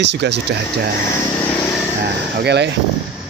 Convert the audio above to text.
Juga sudah ada. Nah, oke, Le.